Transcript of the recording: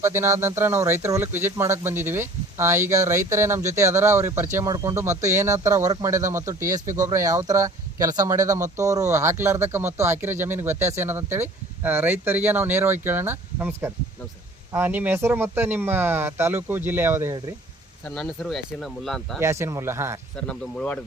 20 ದಿನ ಆದ ನಂತರ ನಾವು ರೈತರ ಹೊಲಕ್ಕೆ ವಿಸಿಟ್ ಮಾಡಕ್ ಬಂದಿದ್ದೀವಿ. ಈಗ ರೈತರೇ ನಮ್ಮ ಜೊತೆ ಅದರ, ಅವ್ರಿಗೆ ಪರಿಚಯ ಮಾಡಿಕೊಂಡು ಮತ್ತು ಏನ ಥರ ವರ್ಕ್ ಮಾಡ್ಯದ ಮತ್ತು TSP ಗೊಬ್ಬರ ಯಾವ ಥರ ಕೆಲಸ ಮಾಡ್ಯದ ಮತ್ತು ಅವರು ಹಾಕ್ಲಾರ್ದಕ್ಕೆ ಮತ್ತು ಹಾಕಿರೋ ಜಮೀನಿಗೆ ವ್ಯತ್ಯಾಸ ಏನದ ಅಂತೇಳಿ ರೈತರಿಗೆ ನಾವು ನೇರವಾಗಿ ಕೇಳೋಣ. ನಮಸ್ಕಾರ. ನಮಸ್ಕಾರ. ನಿಮ್ಮ ಹೆಸರು ಮತ್ತು ನಿಮ್ಮ ತಾಲೂಕು, ಜಿಲ್ಲೆ ಯಾವ್ದು ಹೇಳ್ರಿ. ಸರ್, ನನ್ನ ಹೆಸರು ಯಾಸೀನ ಮುಲ್ಲಾ ಅಂತ. ಯಾಸಿನ್ ಮುಲ್ಲಾ, ಹಾಂ. ಸರ್, ನಮ್ಮದು ಮುಳವಾಡ.